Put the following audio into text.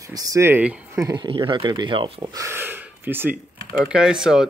If you see, you're not going to be helpful. If you see, okay, so